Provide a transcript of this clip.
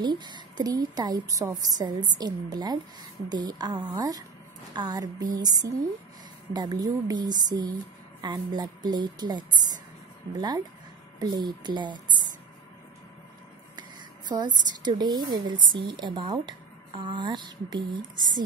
Three types of cells in blood. They are RBC, WBC and blood platelets. Blood platelets. First, today we will see about RBC.